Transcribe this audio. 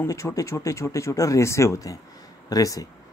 छोटे छोटे छोटे छोटे रेसे होते हैं, रेसे।